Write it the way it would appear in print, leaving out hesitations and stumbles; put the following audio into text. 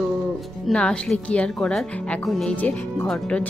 তো না আসলে কি আর করার। এখন এই যে ঘরটা।